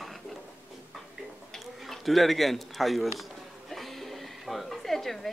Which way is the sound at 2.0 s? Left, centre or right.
Centre.